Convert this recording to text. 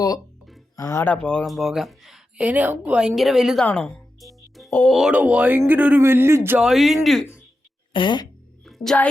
ആടാ, പോകാം പോകാം. ഇനി ഭയങ്കര വലുതാണോ? ആടെ, ഭയങ്കര ഒരു വലിയ ജൈന്റ്. ഏ?